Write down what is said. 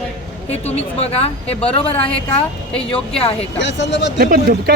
हे तुम्हीच बघा, हे बरोबर आहे का, हे योग्य आहे का? नाही, पण धुपका.